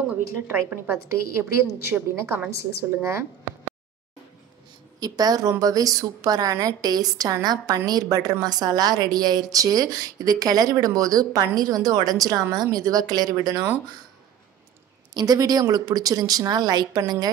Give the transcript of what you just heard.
உங்கள் வீட்டில் ட்ரை பண்ணி பார்த்துட்டு எப்படி இருந்துச்சு அப்படின்னு கமெண்ட்ஸில் சொல்லுங்கள். இப்போ ரொம்பவே சூப்பரான டேஸ்டான பன்னீர் பட்டர் மசாலா ரெடி ஆயிடுச்சு. இது கிளறி விடும்போது பன்னீர் வந்து உடஞ்சிராமல் மெதுவாக கிளறி விடணும். இந்த வீடியோ உங்களுக்கு பிடிச்சிருந்துச்சுன்னா லைக் பண்ணுங்கள்.